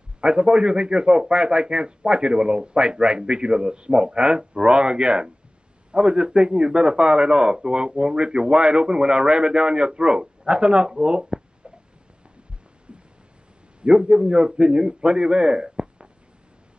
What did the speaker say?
I suppose you think you're so fast I can't spot you do a little sight drag and beat you to the smoke, huh? Wrong again. I was just thinking you'd better file it off so it won't rip you wide open when I ram it down your throat. That's enough, Bull. You've given your opinions plenty of air.